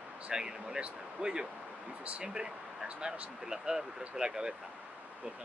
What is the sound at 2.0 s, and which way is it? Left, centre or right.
Speech, right.